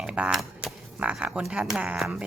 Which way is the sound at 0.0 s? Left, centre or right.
Centre.